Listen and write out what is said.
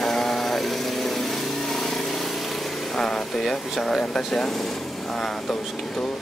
Nah, ini tuh ya, bisa kalian tes ya. Nah, tuh segitu.